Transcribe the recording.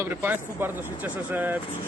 Dobry Państwu, bardzo się cieszę, że